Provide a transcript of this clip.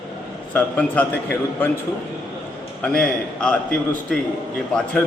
સરપંચ સાથે ખેડૂત પણ છું અને આ અતિવૃષ્ટિ જે પાછળ.